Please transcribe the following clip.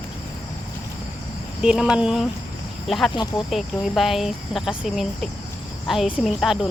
Di naman lahat maputik. Yung iba ay nakasiminti, ay simentado.